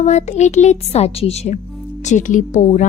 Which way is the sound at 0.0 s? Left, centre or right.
Left.